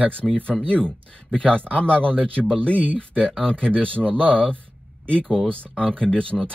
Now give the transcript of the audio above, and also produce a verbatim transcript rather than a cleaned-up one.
Protects me from you, because I'm not gonna let you believe that unconditional love equals unconditional.